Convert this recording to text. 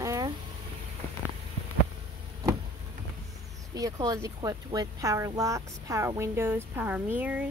There. This vehicle is equipped with power locks, power windows, power mirrors.